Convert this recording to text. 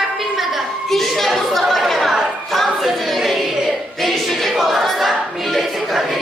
Bilmeden. İşte Mustafa Kemal tam sözünün eridir. Değişecek olansa milletin kaderi.